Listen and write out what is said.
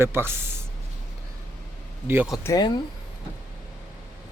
블랙박스, 리어 커튼.